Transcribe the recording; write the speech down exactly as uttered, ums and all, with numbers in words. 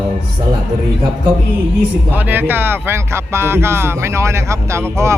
สระบุรีครับเก้าอี้ ยี่สิบ บาท ตอนนี้ก็แฟนคลับมาก็ไม่น้อยนะครับ แต่ว่าเพราะว่า